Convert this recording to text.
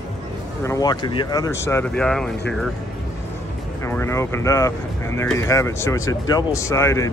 We're gonna walk to the other side of the island here, and we're gonna open it up, and there you have it. So it's a double-sided.